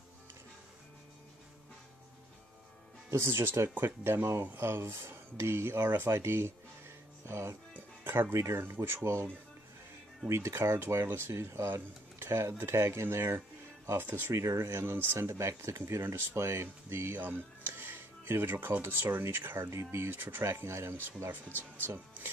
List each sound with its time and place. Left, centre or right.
3.1 s speech: right
3.7 s speech: right
4.6 s speech: right
8.5 s speech: right
13.9 s speech: right
14.3 s speech: right
15.1 s speech: right
17.2 s speech: right
19.7 s speech: right
20.6 s speech: right
21.5 s speech: left
21.8 s speech: right